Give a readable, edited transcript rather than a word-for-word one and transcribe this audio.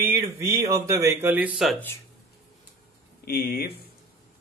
Speed v of the vehicle is such. If